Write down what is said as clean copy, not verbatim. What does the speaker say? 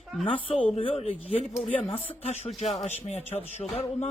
Nasıl oluyor? Gelip oraya nasıl taş ocağı açmaya çalışıyorlar? Onu